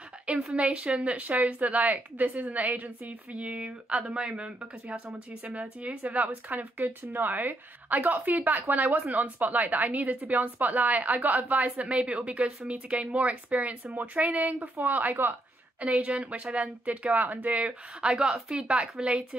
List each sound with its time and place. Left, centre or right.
0.6 s a woman's voice: right
18.1 s speech: centre
18.7 s speech: right